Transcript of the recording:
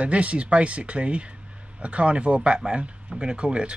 So this is basically a Karnivor Batman. I'm going to call it a